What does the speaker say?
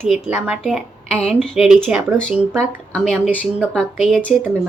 એટલા માટે. And ready છે આપણો શીંગ પાક. અમે અમને શીંગનો પાક કહીએ છીએ. તમે.